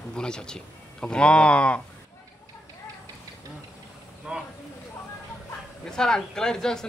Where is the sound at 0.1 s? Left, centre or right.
Centre.